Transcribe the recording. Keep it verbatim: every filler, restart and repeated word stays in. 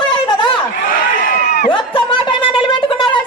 కదా, ఒక్క మాట అయినా నిలబెట్టుకున్నారా?